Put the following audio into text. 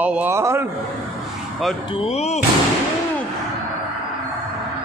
One, two.